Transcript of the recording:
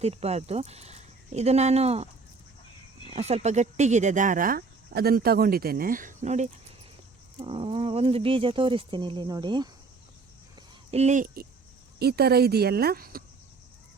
ಇರಬಾರ್ದು. ಇದು ನಾನು ಸ್ವಲ್ಪ ಗಟ್ಟಿಗಿದೆ ದಾರ, ಅದನ್ನು ತಗೊಂಡಿದ್ದೇನೆ ನೋಡಿ. ಒಂದು ಬೀಜ ತೋರಿಸ್ತೀನಿ ಇಲ್ಲಿ ನೋಡಿ. ಇಲ್ಲಿ ಈ ಥರ ಇದೆಯಲ್ಲ.